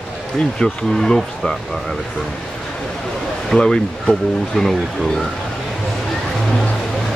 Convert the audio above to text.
He just loves that elephant. Blowing bubbles and all sorts.